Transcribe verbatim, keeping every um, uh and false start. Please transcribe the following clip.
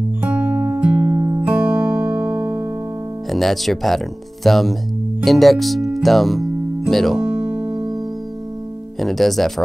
And that's your pattern. Thumb, index, thumb, middle. And it does that for